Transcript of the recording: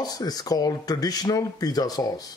It's called traditional pizza sauce.